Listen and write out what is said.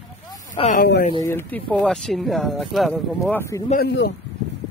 Ah, bueno, y el tipo va sin nada, claro, como va filmando.